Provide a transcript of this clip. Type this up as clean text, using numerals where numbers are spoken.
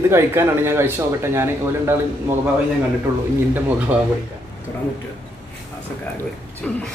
ഇത് കഴിക്കാനാണ്. ഞാൻ കഴിച്ചു നോക്കട്ടെ. ഞാൻ ഓലുണ്ടാളും മുഖഭാവം ഞാൻ കണ്ടിട്ടുള്ളൂ. ഇനി എന്റെ മുഖഭാവം പഠിക്കാൻ തൊടാൻ പറ്റുമോ? ആസൊക്കെ ആകെ.